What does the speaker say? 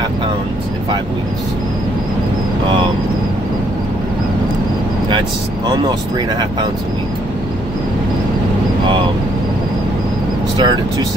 Pounds in 5 weeks. That's almost 3.5 pounds a week. Started at